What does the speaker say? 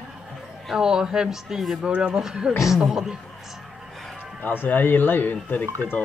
Jag har hemskt stil i början av högstadiet. Alltså jag gillar ju inte riktigt.